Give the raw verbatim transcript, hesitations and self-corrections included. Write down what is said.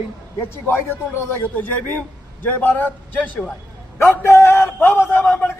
याची ग्वाही देतो, रजा घेतो. जय भीम, जय भारत, जय शिवराय. डॉक्टर बाबासाहेब आंबेडकर.